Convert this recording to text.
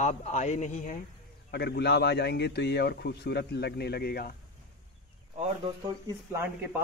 गुलाब आए नहीं हैं, अगर गुलाब आ जाएंगे तो ये और खूबसूरत लगने लगेगा। और दोस्तों इस प्लांट के पास।